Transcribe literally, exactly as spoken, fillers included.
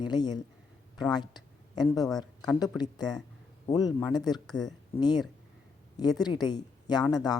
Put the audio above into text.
நிலையில் பிராய்ட் என்பவர் கண்டுபிடித்த உள் மனதிற்கு நேர் எதிரிடையானதாகும்.